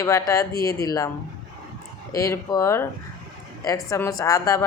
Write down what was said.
বাটা দিয়ে দিলাম। এরপর 1 চামচ আদা।